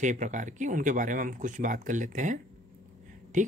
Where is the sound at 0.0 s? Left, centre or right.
Right.